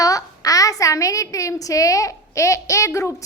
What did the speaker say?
આ સામેની ટીમ છે એ એ ગ્રુપ.